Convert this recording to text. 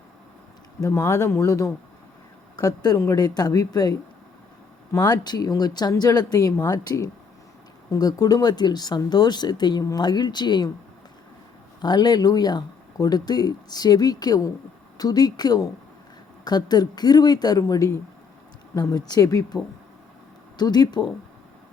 இந்த மாதம் முழுதும் கர்த்தர் உங்களுடைய தவிப்பை மாற்றி, உங்கள் சஞ்சலத்தையும் மாற்றி, உங்கள் குடும்பத்தில் சந்தோஷத்தையும் மகிழ்ச்சியையும் அல்லேலூயா கொடுத்து செபிக்கவும் துதிக்கவும் கர்த்தர் கிருபை தரும்படி நம்ம செபிப்போம், துதிப்போம்.